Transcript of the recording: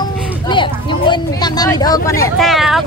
នេះខ្ញុំមានតាមដានវីដេអូគាត់នេះ ចា។